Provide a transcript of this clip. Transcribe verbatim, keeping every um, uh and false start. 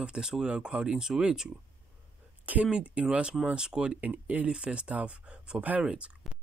Of the sold-out crowd in Soweto. Kermit Erasmus scored an early first half for Pirates.